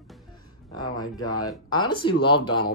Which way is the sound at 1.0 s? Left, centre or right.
Centre.